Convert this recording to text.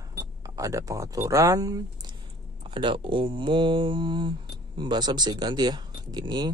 Ada pengaturan, ada umum, bahasa bisa diganti ya, gini.